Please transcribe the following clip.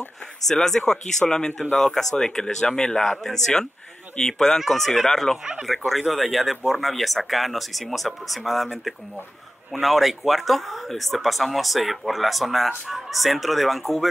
Se las dejo aquí solamente en dado caso de que les llame la atención y puedan considerarlo. El recorrido de allá de Burnaby hacia acá nos hicimos aproximadamente como una hora y cuarto. Pasamos por la zona centro de Vancouver.